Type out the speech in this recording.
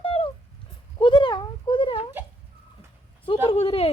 കുതിര കുതിര, സൂപ്പർ കുതിരയായി.